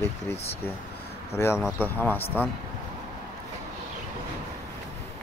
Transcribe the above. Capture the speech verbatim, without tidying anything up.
Электрический, Real Moto hammasidan.